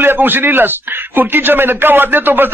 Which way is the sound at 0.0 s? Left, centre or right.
Right.